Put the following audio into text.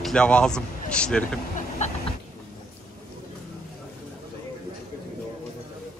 Levazım işleri.